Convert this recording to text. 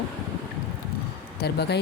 तर बघा.